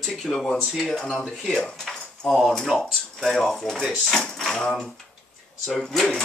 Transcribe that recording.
Particular ones here and under here are not. They are for this. So really,